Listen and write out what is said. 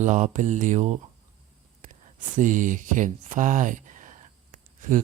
ล้อเป็นริ้ว 4. เข็นฝ้าย คือ